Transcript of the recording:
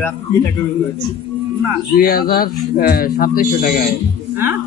2700 টাকায়।